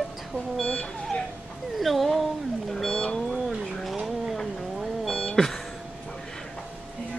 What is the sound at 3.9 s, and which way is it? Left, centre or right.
Vehicle, centre.